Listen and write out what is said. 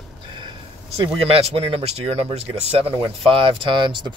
See if we can match winning numbers to your numbers. Get a 7 to win 5 times the